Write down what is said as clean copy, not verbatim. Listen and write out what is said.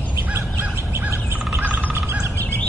(no speech)